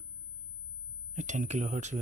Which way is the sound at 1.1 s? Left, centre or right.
Right.